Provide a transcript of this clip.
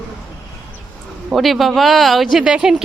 ওরে বাবা, ওই যে দেখেন।